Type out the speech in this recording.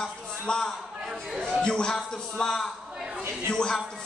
Have to fly. You have to fly. You have to.